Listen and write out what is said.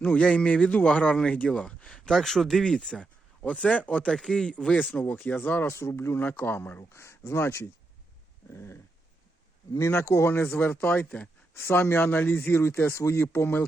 Ну, я имею в виду в аграрних ділах. Так що дивіться, оце отакий висновок я зараз роблю на камеру. Значить, ні на кого не звертайте, самі аналізуйте свої помилки.